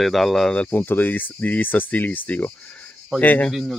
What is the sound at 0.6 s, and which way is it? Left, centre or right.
Speech, left.